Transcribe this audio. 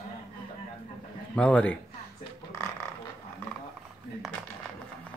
Melody.